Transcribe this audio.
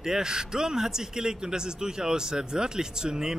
Der Sturm hat sich gelegt und das ist durchaus wörtlich zu nehmen.